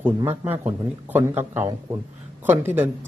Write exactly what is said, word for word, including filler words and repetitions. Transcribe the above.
คุณมากๆคนคนนี้ คนเก่าๆของคุณ คนที่เดิน